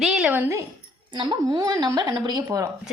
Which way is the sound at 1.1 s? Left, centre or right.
Right.